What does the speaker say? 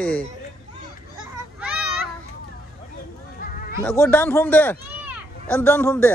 Now go down from there and down from there.